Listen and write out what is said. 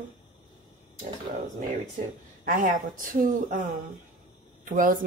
That's rosemary too. I have a two rosemary.